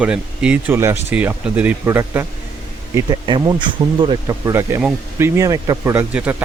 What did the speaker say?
করেন, এই চলে আসছি আপনাদের এই প্রোডাক্টটা। এটা এমন সুন্দর একটা প্রোডাক্ট এবং প্রিমিয়াম একটা প্রোডাক্ট, যেটা।